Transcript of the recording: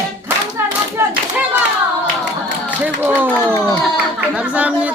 강사 남편 최고! 최고. 감사합니다.